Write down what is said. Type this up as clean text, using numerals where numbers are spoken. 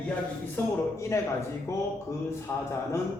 이야기 있음으로 인해 가지고 그 사자는.